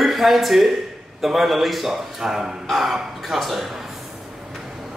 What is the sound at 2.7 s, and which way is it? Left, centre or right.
Speech, centre.